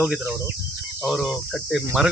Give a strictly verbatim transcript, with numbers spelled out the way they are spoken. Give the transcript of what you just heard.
ಹೋಗಿದ್ರು ಅವರು. ಅವರು ಕಟ್ಟಿ ಮರ.